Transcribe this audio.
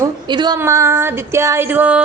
ఇదిగో అమ్మా దిత్య, ఇదిగో.